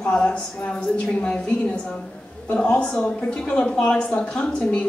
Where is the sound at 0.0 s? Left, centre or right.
Centre.